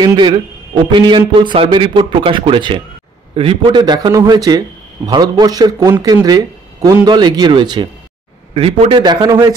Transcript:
কেন্দ্রের opinion pole survey report প্রকাশ করেছে। রিপোর্টে দেখানো হয়েছে ভারতবর্ষের কোন কেন্দ্রে কোন দল এগিয়ে রয়েছে। রিপোর্টে দেখানো হয়েছে।